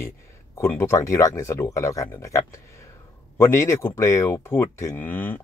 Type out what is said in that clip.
คุณผู้ฟังที่รักเนี่ยสะดวกกันแล้วกันนะครับ วันนี้เนี่ยคุณเปลวพูดถึง